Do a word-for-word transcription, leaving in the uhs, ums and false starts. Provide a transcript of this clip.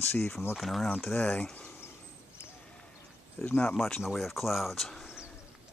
See from looking around today, there's not much in the way of clouds.